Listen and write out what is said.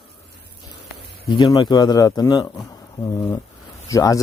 20 kvadratini. Shu.